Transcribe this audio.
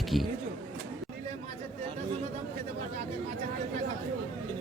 কি?